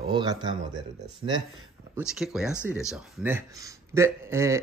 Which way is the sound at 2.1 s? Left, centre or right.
Centre.